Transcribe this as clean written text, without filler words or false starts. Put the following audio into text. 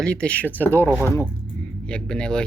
Жаліти, що це дорого, ну, якби не логічно.